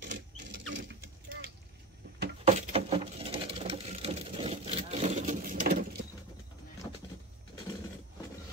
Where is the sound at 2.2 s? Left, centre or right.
Right.